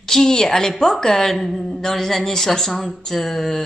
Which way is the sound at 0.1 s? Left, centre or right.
Centre.